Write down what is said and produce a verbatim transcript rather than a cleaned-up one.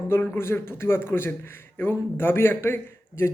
আন্দোলন করেছেন, প্রতিবাদ করেছেন এবং দাবি একটাই যে।